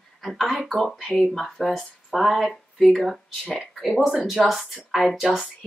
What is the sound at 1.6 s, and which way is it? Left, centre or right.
A woman's voice, centre.